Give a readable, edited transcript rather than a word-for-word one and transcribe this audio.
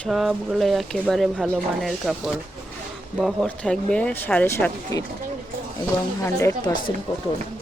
সবগুলোই একেবারে ভালো মানের কাপড়। বহর থাকবে 7.5 ফিট এবং 100% কটন।